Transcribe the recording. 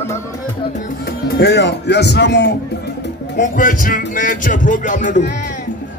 Eyo, yɛsrɛ mo, monkɔ akyiri na yɛnkyerɛ program no do.